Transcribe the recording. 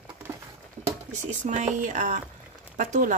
This is my patola.